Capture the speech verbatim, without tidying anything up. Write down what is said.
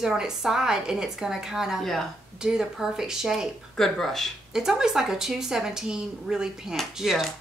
It on its side and it's gonna kinda Yeah. do the perfect shape. Good brush. It's almost like a two seventeen really pinched. Yeah.